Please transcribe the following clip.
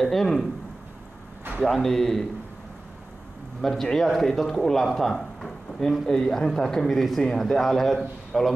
In yacni marjiciyaadka ay dadku u laabtaan in ay arrintaa ka midaysan yihiin, hadday ahaa lahayd.